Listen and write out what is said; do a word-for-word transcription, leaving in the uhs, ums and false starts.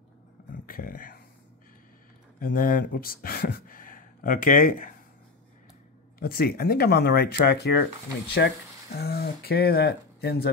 Okay. And then, oops. Okay. Let's see. I think I'm on the right track here. Let me check. Okay, that ends up.